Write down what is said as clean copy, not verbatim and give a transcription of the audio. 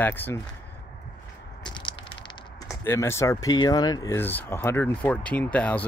Jackson. The MSRP on it is $114,000.